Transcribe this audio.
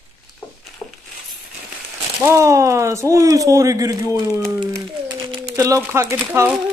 बस, ओए सॉरी गिर गई, ओए, ओए। चलो अब खा के दिखाओ।